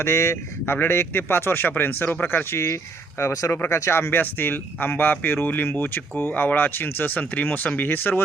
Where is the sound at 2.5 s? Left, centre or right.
Left.